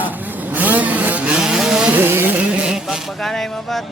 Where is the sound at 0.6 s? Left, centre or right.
Right.